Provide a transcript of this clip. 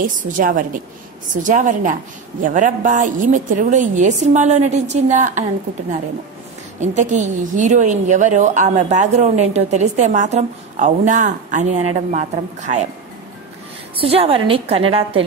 సుజావరుణి. సుజావరుణ ఎవరబ్బా, ఈమె తెలుగులో ఏ సినిమాలో నటించిందా అని అనుకుంటున్నారేమో. ఇంతకీ ఈ హీరోయిన్ ఎవరో, ఆమె బ్యాక్గ్రౌండ్ ఏంటో తెలిస్తే మాత్రం అవునా అని అనడం మాత్రం ఖాయం. సుజావరుణి కన్నడ,